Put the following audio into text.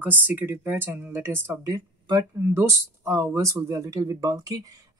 Security patch and latest update, but those OS will be a little bit bulky.